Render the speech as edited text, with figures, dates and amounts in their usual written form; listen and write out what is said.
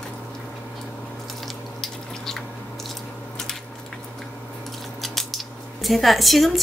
제가 시금치